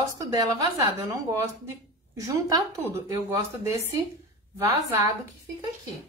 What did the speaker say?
Gosto dela vazada, eu não gosto de juntar tudo. Eu gosto desse vazado que fica aqui.